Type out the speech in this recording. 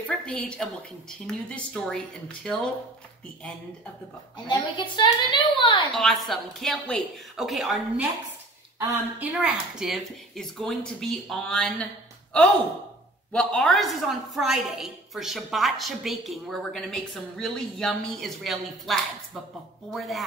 Different page, and we'll continue this story until the end of the book. And then we can start a new one. Awesome. Can't wait. Okay, our next interactive is going to be on, oh, well, ours is on Friday for Shabbat Shabaking, where we're going to make some really yummy Israeli flags. But before that,